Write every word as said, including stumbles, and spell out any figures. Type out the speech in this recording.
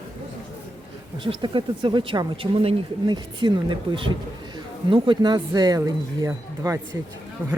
А що ж таке тут з овочами? Чому на них, них ціну не пишуть? Ну, хоч на зелень є двадцять.